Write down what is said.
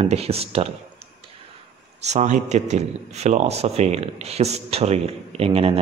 And history. സാഹിത്യത്തിൽ, ഫിലോസഫിയിൽ, ഹിസ്റ്ററിയിൽ എങ്ങനെ